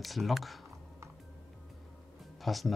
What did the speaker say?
Als Lok passen.